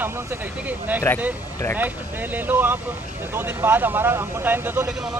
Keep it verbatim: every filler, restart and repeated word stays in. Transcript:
हमने उनसे कही थी कि next day next day ले लो आप, दो दिन बाद हमारा हमको टाइम दे दो, लेकिन उन्होंने।